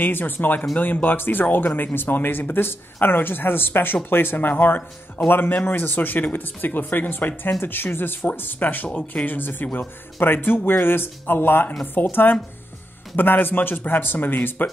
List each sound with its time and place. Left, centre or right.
0.0 s speech: left